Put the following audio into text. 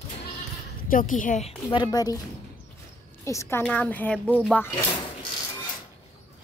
जो कि है बर्बरी। इसका नाम है बोबा।